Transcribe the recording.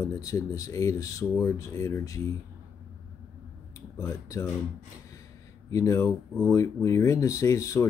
That's in this Eight of Swords energy. But, you know, when you're in this Eight of Swords